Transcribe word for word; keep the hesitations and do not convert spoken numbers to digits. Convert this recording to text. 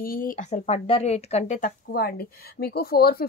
అసలు పడ్డ రేట్ కంటే తక్కువ అండి మీకు ఫోర్.